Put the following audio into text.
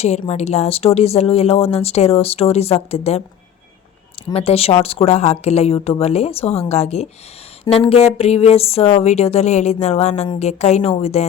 Share ಮಾಡಿಲ್ಲ. ಸ್ಟೋರೀಸಲ್ಲೂ ಎಲ್ಲೋ ಒಂದೊಂದು stories ಹಾಕ್ತಿದ್ದೆ, ಮತ್ತು ಶಾರ್ಟ್ಸ್ ಕೂಡ ಹಾಕಿಲ್ಲ ಯೂಟ್ಯೂಬಲ್ಲಿ. ಸೊ ಹಾಗಾಗಿ ನನಗೆ ಪ್ರೀವಿಯಸ್ ವೀಡಿಯೋದಲ್ಲಿ ಹೇಳಿದ್ನಲ್ವ, ನನಗೆ ಕೈ ನೋವಿದೆ.